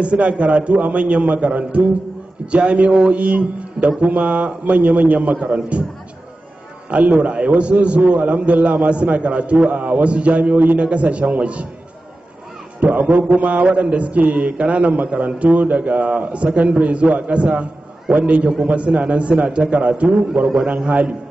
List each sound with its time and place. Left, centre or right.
0.0 s a man's voice: right
6.9 s a man's voice: right
7.3 s a man's voice: right
10.5 s a man's voice: right
10.8 s a man's voice: right
12.8 s a man's voice: right